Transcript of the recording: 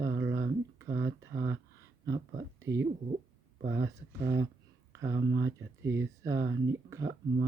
sārāmikā dānapatī upāsakā, gāmā ca desā nigamā